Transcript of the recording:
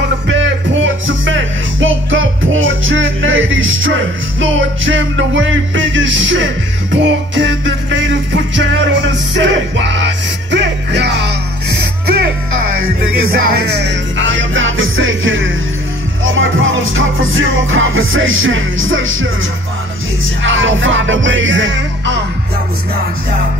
On the bed, poured cement. Woke up, poured gin, Navy strength. Lord Jim, the way big as shit. Poor kid, the natives put your head on a stick. Why? Stick. Yeah. Stick. Alright, niggas out here. I am not mistaken. All my problems come from zero conversation. Station. I don't find amazing. That was knocked out.